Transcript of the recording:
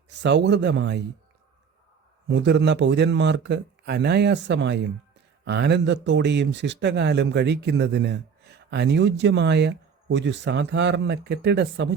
സൗഹൃദമായി മുതിർന്ന പൗരന്മാർക്ക് അനായാസമായും ആനന്ദത്തോടെയും ശിഷ്ടകാലം കഴിക്കുന്നതിന് അനുയോജ്യമായ ഒരു സാധാരണ കെട്ടിട.